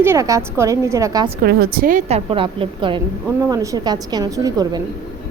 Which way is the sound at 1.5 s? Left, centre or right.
Right.